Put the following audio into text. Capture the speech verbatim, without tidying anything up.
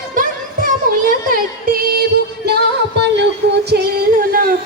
బంధముల కట్టేవు, నా పలుకు చెల్లునా.